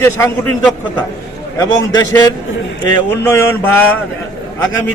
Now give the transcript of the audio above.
যে সাংগঠনিক দক্ষতা এবং দেশের উন্নয়ন বা আগামী।